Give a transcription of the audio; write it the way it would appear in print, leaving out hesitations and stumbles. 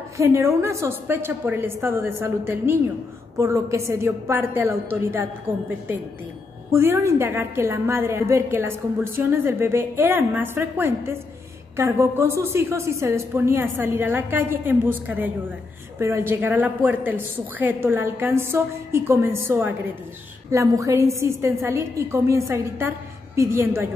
Generó una sospecha por el estado de salud del niño, por lo que se dio parte a la autoridad competente. Pudieron indagar que la madre, al ver que las convulsiones del bebé eran más frecuentes, cargó con sus hijos y se disponía a salir a la calle en busca de ayuda, pero al llegar a la puerta el sujeto la alcanzó y comenzó a agredir. La mujer insiste en salir y comienza a gritar pidiendo ayuda.